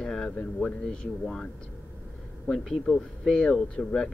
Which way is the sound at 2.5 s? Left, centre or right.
Centre.